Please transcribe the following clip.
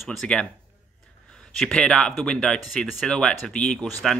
Once again. She peered out of the window to see the silhouette of the eagle standing.